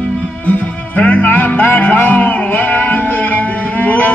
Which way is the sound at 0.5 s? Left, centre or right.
Left.